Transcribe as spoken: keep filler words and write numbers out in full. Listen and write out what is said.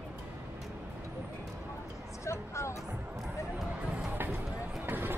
Shop house.